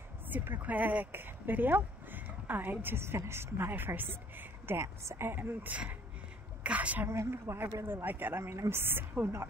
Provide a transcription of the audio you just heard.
Super quick video. I just finished my first dance and gosh, I remember why I really like it. I mean, I'm so not